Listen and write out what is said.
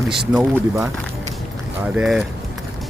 Snow, di ba? De.